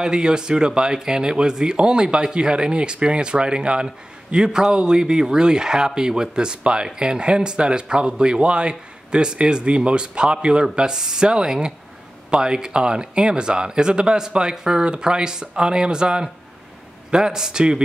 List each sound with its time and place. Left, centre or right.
0.0 s speech: centre